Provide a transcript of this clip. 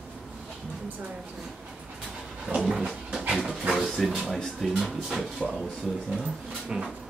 I'm sorry, I'm sorry. So just give the fluorescein eye stain to check for ulcers. Huh?